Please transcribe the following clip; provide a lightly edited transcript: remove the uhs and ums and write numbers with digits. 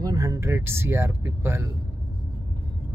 100 CR people.